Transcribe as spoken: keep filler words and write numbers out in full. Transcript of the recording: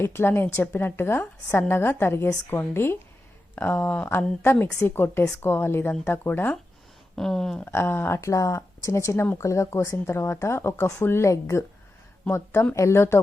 ఇట్లా నేను చెప్పినట్టుగా సన్నగా తరిగేసుకోండి. అంతా మిక్సీ కొట్టేసుకోవాలి ఇదంతా కూడా. అట్లా చిన్న చిన్న ముక్కలుగా కోసిన తర్వాత ఒక ఫుల్ ఎగ్ మొత్తం ఎల్లోతో.